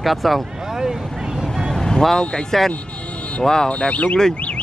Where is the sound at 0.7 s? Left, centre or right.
Centre.